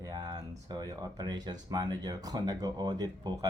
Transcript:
Ayan. So, yung operations manager ko, nag-audit po.